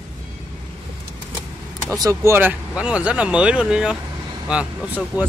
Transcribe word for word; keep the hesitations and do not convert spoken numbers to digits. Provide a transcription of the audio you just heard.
Lốp sơ cua đây vẫn còn rất là mới luôn đấy nhá. Vâng, lốp sơ cua.